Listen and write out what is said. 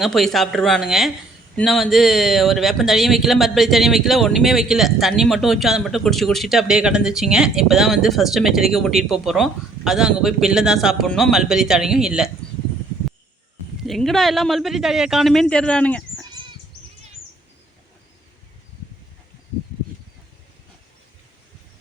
போய் சாப்பிட்ருவானுங்க. இன்னும் வந்து ஒரு வேப்பந்தழையும் வைக்கல, மல்பெரி தழையும் வைக்கல, ஒன்றுமே வைக்கல. தண்ணி மட்டும் வச்சு அதை மட்டும் குடிச்சு குடிச்சிட்டு அப்படியே கிடந்துச்சுங்க. இப்போ தான் வந்து ஃபஸ்ட்டு மேய்ச்சலுக்கு ஓட்டிகிட்டு போக போகிறோம். அதுவும் அங்கே போய் பில்லை தான் சாப்பிட்ணும், மல்பெரி தழையும் இல்லை. எங்கடா எல்லாம் மல்பெரி தழையை காணுமேன்னு தேடுறானுங்க.